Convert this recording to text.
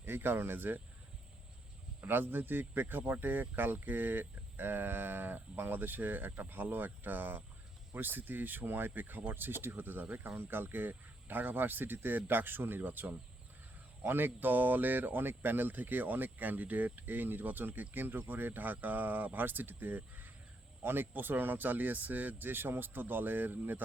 এই কারণে যে রাজনৈতিক প্রেক্ষাপটে কালকে বাংলাদেশে একটা ভালো একটা পরিস্থিতি, সময়, প্রেক্ষাপট সৃষ্টি হতে যাবে। কারণ কালকে ঢাকা ভার্সিটিতে ডাকসু নির্বাচন, অনেক দলের অনেক প্যানেল থেকে অনেক ক্যান্ডিডেট এই নির্বাচনকে কেন্দ্র করে ঢাকা ভার্সিটিতে অনেক প্রচারণা চালিয়েছে। যে সমস্ত দলের নেতা।